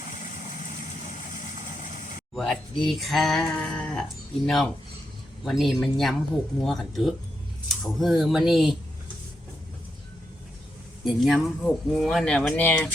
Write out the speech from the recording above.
สวัสดีค่ะ ปี้น้อง วันนี้มายำฮูกงัวกั๋นเต๊อะ เขาหื้อมานี่ จะยำฮูกงัวเนี่ยวันนี้